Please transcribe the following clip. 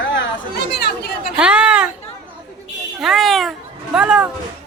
হ্যাঁ হ্যাঁ বলো।